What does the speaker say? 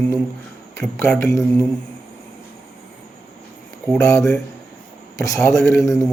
നിന്നും ഫ്ലിപ്കാർട്ടിൽ നിന്നും കൂടാതെ പ്രസാധകരിൽ നിന്നും.